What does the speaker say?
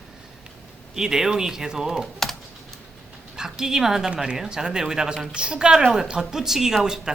이 내용이 계속 바뀌기만 한단 말이에요. 자, 근데 여기다가 전 추가를 하고 덧붙이기가 하고 싶다.